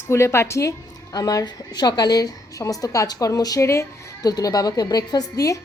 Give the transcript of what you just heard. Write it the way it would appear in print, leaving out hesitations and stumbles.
স্কুলে পাঠিয়ে আমার সকালের সমস্ত কাজকর্ম সেরে তুলতুলে বাবাকে ব্রেকফাস্ট দিয়ে।